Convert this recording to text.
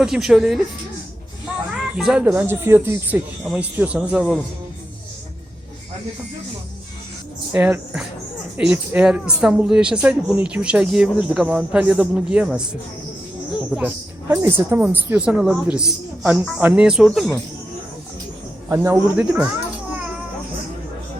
Bakayım şöyle Elif. Güzel de bence fiyatı yüksek ama istiyorsanız alalım. Eğer Elif eğer İstanbul'da yaşasaydık bunu 2-3 ay giyebilirdik ama Antalya'da bunu giyemezsin. O kadar. Her neyse tamam, istiyorsan alabiliriz. Anneye sordun mu? Anne olur dedi mi?